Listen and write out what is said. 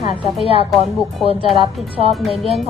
หารทรัพยากรบุคคลจะรับผิดชอบในเรื่อง